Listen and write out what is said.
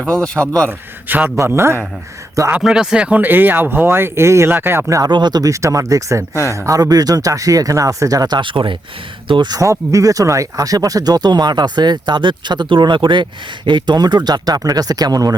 এখন তো সাতবার। সাতবার না? হ্যাঁ। তো আপনার কাছে এখন এই আবহাওয়ায় এই এলাকায় আপনি আরো হয়তো 20টা মাঠ দেখছেন, হ্যাঁ। আরো 20 জন চাষি এখানে আছে যারা চাষ করে। তো সব বিবেচনায় আশেপাশে যত মাঠ আছে তাদের সাথে তুলনা করে এই টমেটোর জাতটা আপনার কাছে কেমন মনে